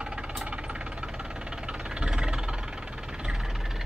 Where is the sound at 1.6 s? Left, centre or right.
Centre.